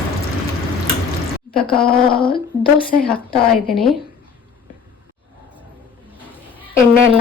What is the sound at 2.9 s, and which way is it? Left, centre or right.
Speech, left.